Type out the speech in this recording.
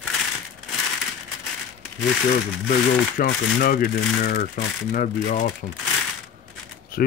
Wish there was a big old chunk of nugget in there or something. That'd be awesome. See